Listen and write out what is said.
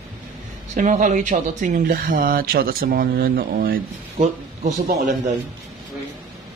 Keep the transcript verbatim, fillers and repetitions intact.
So mga kalugit, shoutout sa inyong lahat. Shoutout sa mga nanonood. Gusto pang ulan daw.